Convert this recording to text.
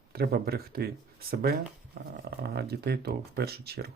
Треба берегти себе, а дітей то в першу чергу.